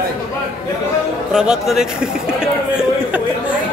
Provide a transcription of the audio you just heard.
प्रभात को देख।